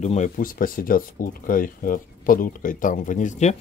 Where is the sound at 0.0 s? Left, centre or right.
Left.